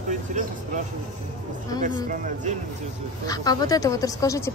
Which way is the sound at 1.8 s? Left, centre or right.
Right.